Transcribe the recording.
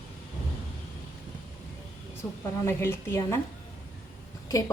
சூப்பரான ஹெல்த்தியான கேப்ப.